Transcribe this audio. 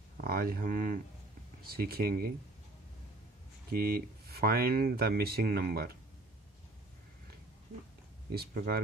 आज हम सीखेंगे कि find the missing number. इस प्रकार।